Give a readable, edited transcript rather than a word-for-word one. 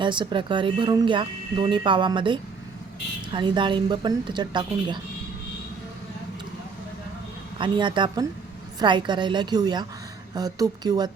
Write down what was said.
अशा प्रकारे भरून घ्या दोन्ही पावामध्ये आणि डाळिंब पण त्याच्यात टाकून घ्या. आणि आता आपण फ्राय करायला घेऊया. तूप किंवा.